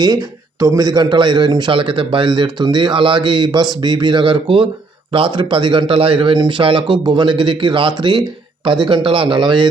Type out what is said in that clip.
9 గంటల 20 నిమిషాలకైతే బయలుదేరుతుంది. అలాగే ఈ బస్ బీబీ నగర్కు రాత్రి 10 గంటల 20 నిమిషాలకు, భువనగిరికి రాత్రి 10 గంటల 45.